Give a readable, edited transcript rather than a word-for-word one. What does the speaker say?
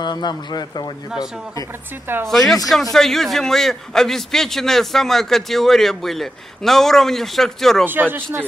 Нам же этого не дадут. В Советском Союзе мы обеспеченная самая категория были. На уровне шахтеров почти.